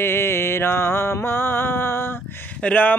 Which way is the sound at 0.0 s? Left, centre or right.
Left.